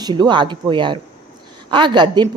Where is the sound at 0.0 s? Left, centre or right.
Centre.